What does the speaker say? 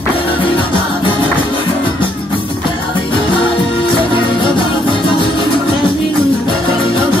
Te digo.